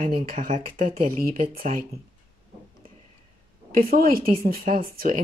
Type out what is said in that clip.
Einen Charakter der Liebe zeigen. Bevor ich diesen Vers zu